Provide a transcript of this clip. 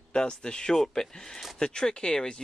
does the short bit. The trick here is